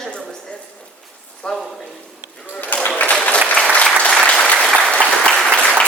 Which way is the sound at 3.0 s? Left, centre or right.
Left.